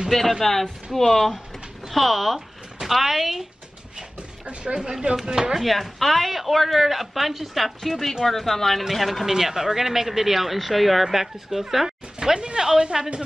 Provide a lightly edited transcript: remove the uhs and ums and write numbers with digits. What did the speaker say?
Bit of a school haul. I are struggling to open the door. Yeah, I ordered a bunch of stuff, 2 big orders online, and they haven't come in yet, but we're going to make a video and show you our back to school stuff. One thing that always happens when